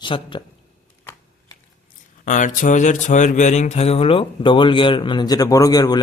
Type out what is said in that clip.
7টা। আর 6006-এর bearing থাকে হলো double gear, মানে যেটা বড় গিয়ার বলে।